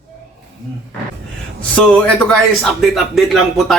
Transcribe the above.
So, eto guys, update-update lang po tayo.